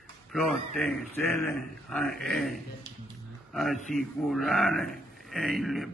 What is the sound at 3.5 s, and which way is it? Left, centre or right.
A man's voice, centre.